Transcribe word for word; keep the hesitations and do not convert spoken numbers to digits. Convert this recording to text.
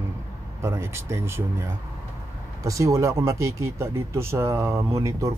Parang extension niya. Kasi wala akong makikita dito sa monitor.